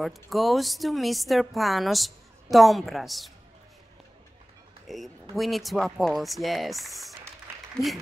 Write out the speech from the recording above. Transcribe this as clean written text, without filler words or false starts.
Goes to Mr. Panos Tompras. We need to applause, yes.